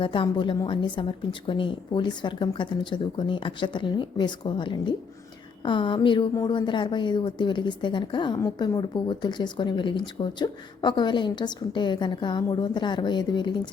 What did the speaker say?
తాంబూలము అన్నీ సమర్పించుకొని పోలీస్ స్వర్గం కథను చదువుకొని అక్షతలను వేసుకోవాలండి. మీరు 365 ఒత్తి వెలిగిస్తే కనుక 33 పువ్వొత్తులు చేసుకొని వెలిగించుకోవచ్చు. ఒకవేళ ఇంట్రెస్ట్ ఉంటే కనుక 365 వెలిగించిన.